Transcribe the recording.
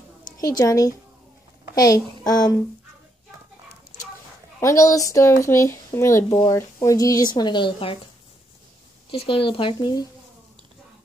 Hey, Johnny. Hey, wanna go to the store with me? I'm really bored. Or do you just wanna go to the park? Just go to the park, maybe?